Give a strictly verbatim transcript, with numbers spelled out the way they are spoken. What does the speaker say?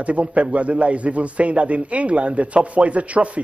Even Pep Guardiola is even saying that in England, the top four is a trophy.